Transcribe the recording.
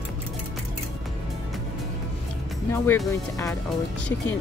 Now we're going to add our chicken